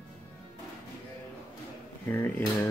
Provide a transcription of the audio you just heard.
Here is